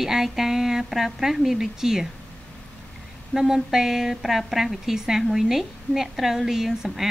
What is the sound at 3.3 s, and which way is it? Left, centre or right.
A woman's voice, centre.